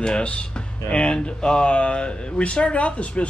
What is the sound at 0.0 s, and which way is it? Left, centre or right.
Speech, left.